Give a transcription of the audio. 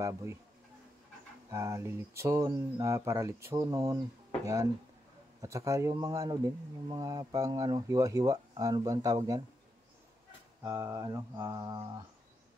Baboy. Lilitson, para litsonon, yan. At saka yung mga ano din, yung mga pang ano, hiwa-hiwa, ano ba ang tawag niyan?